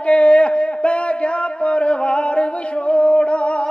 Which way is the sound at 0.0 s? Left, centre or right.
Left.